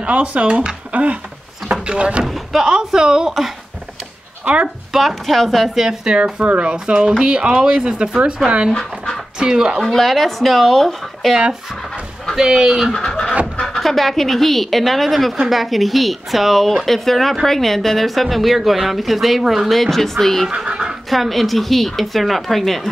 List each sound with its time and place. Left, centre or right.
0.0 s speech: right
2.2 s door: centre
2.6 s a woman's voice: centre
4.9 s a woman's voice: centre
6.1 s speech: right
8.7 s dog: centre
9.4 s a woman's voice: centre
9.8 s a woman's voice: centre
11.7 s chicken: centre
12.4 s a woman's voice: centre
12.9 s a sound: centre
13.7 s a woman's voice: centre
20.7 s goose: centre
21.1 s a woman's voice: centre